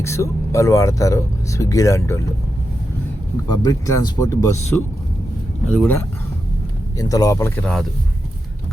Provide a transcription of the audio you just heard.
వాళ్ళు వాడతారు, స్విగ్గీ లాంటి వాళ్ళు. ఇంక public transport bus అది కూడా ఇంత లోపలికి రాదు.